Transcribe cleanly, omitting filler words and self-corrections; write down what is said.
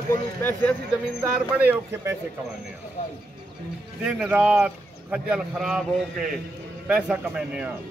کولوں پیسے، اسی زمیندار بڑے اوکھے پیسے کمانے آں، دن رات کھجل خراب ہو کے پیسہ کمینے آں۔